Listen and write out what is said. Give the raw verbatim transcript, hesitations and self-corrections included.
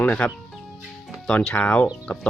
นะครับ ตอนเช้ากับต